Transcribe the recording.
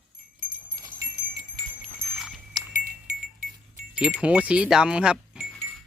คลิปหูสีดำครับ